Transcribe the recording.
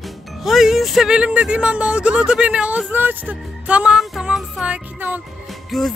Ay sevelim dediğim anda algıladı beni, ağzını açtı. Tamam tamam, sakin ol. Göz